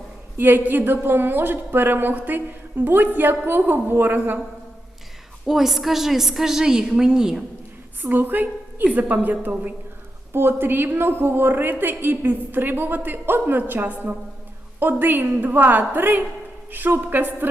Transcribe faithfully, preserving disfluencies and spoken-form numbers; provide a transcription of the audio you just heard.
Які допоможуть перемогти будь-якого ворога. Ой, скажи, скажи їх мені. Слухай і запам'ятовуй. Потрібно говорити і підстрибувати одночасно. Один, два, три. Шубка.